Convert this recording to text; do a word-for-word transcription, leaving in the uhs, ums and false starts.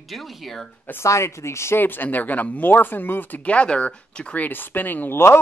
Do here, assign it to these shapes, and they're gonna morph and move together to create a spinning logo.